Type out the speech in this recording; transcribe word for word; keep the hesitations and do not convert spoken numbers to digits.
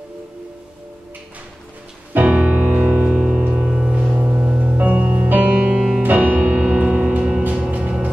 (no speech)